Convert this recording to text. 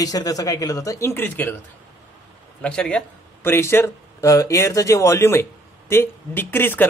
Pressure त्याचं काय केलं जातं? इन्क्रीज केलं जातं. लक्षात घ्या, प्रेशर, एअरचं जे व्हॉल्यूम आहे ते डिक्रीज.